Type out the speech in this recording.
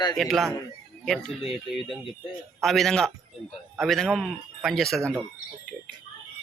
ఎట్లా? మనుషులు ఎట్లా ఏ విధంగా చెప్తే ఆ విధంగా. వింటారు. ఆ విధంగా పనిచేస్తుంది అంటావు. Okay okay.